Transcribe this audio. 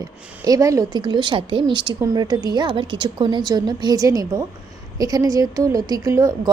এবার লতিগুলোর সাথে মিষ্টি কুমড়োটা দিয়ে আবার কিছুক্ষণের জন্য ভেজে নেব। এখানে যেহেতু লতিগুলো